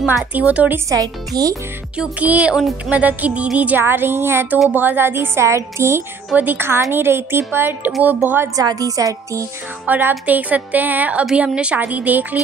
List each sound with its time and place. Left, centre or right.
0.0 s a woman's voice: right
0.8 s speech: right
2.0 s a woman's voice: right
3.8 s a woman's voice: right
6.3 s a woman's voice: right
6.7 s a woman's voice: right
8.5 s a woman's voice: right
9.8 s a woman's voice: right
11.8 s a woman's voice: right